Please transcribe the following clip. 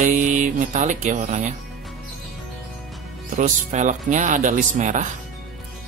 Metalik ya warnanya. Terus velgnya ada list merah.